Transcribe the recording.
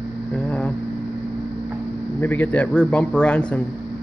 Maybe get that rear bumper on some.